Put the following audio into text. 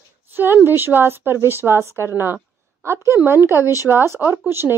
स्वयं विश्वास पर विश्वास करना, आपके मन का विश्वास और कुछ नहीं।